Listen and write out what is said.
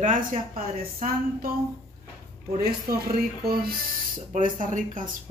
Gracias, Padre Santo, por estas ricas.